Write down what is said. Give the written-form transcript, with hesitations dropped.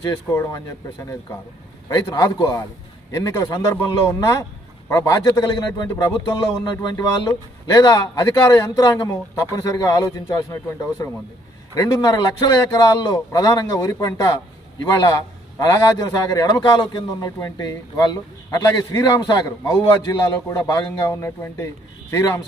చేసుకోవడం అని చెప్పేసి అనేది కాదు, రైతును ఆదుకోవాలి. ఎన్నికల సందర్భంలో ఉన్న బాధ్యత కలిగినటువంటి ప్రభుత్వంలో ఉన్నటువంటి వాళ్ళు లేదా అధికార యంత్రాంగము తప్పనిసరిగా ఆలోచించాల్సినటువంటి అవసరం ఉంది. 2.5 లక్షల ఎకరాల్లో ప్రధానంగా వరి పంట ఇవాళ నాగార్జున సాగర్ ఎడమకాలువ కింద ఉన్నటువంటి వాళ్ళు, అట్లాగే శ్రీరామ్ సాగర్ మహబూబాబాద్ జిల్లాలో కూడా భాగంగా ఉన్నటువంటి శ్రీరామ్.